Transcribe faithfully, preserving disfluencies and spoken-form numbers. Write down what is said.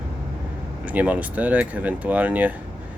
Już nie ma lusterek, ewentualnie.